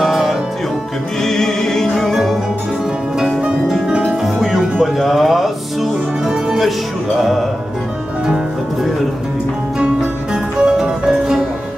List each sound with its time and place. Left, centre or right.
0.0 s music: centre
1.2 s music: centre
3.2 s music: centre
10.3 s music: centre